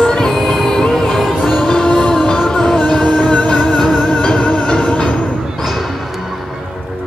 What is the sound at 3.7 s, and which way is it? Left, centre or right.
Music, centre.